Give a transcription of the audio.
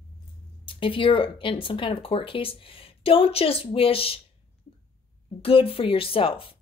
If you're in some kind of a court case, don't just wish good for yourself.